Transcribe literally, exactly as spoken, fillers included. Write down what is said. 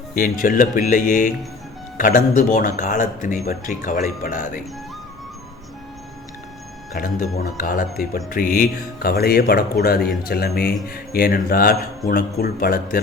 என் செல்ல பிள்ளையே, கடந்து போன காலத்தினை பற்றி கவலைப்படாதே. கடந்து போன காலத்தை பற்றி கவலையே படக்கூடாது என் செல்லமே. ஏனென்றால் உனக்குள் பல.